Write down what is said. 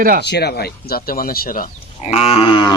সেরা ভাই। যাতে মানে সেরা।